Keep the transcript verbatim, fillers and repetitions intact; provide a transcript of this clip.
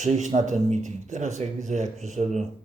Przyjść na ten meeting. Teraz jak widzę, jak przyszedłem.